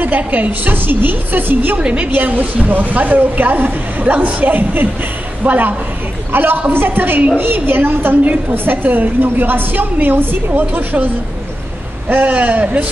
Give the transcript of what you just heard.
D'accueil. Ceci dit, on l'aimait bien aussi, votre, hein, de local, l'ancien. Voilà. Alors, vous êtes réunis, bien entendu, pour cette inauguration, mais aussi pour autre chose. Le